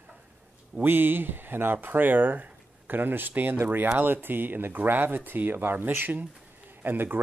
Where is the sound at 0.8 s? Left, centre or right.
Right.